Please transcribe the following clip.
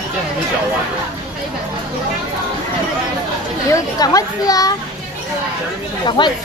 你赶快吃啊！赶快。